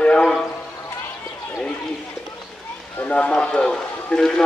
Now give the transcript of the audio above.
Henkie en naar Marcel.